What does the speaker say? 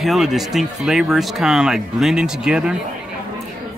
Hella distinct flavors kind of like blending together.